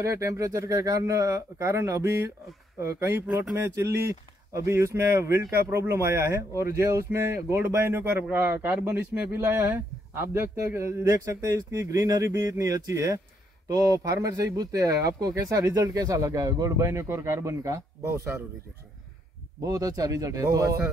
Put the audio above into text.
Temperature के कारण अभी कई प्लॉट में चिल्ली अभी उसमें विल्ट का प्रॉब्लम आया है और जो उसमें गोल्ड बाइनो का कार्बन इसमें पिलाया है, आप देख सकते हैं इसकी ग्रीनरी भी इतनी अच्छी है। तो फार्मर से ही पूछते हैं आपको कैसा रिजल्ट कैसा लगा है गोल्ड बाइनोकोर कार्बन का? बहुत सारा रिजल्ट है, बहुत अच्छा रिजल्ट है। तो।